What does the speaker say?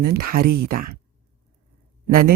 다리이다. 나는.